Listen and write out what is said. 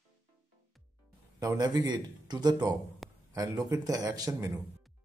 Now navigate to the top and locate the action menu.